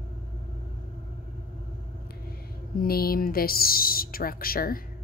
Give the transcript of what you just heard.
Name this structure.